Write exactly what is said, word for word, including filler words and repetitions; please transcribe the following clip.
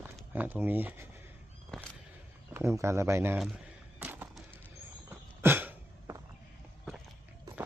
ฮะตรงนี้ เริ่มการระบายน้ำ